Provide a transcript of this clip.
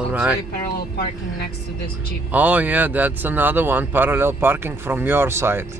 Right. Parallel parking next to this Jeep. Oh yeah, that's another one, parallel parking from your side.